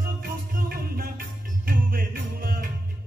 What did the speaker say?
పూస్తూ ఉన్నా పువ్వే నువ్వా.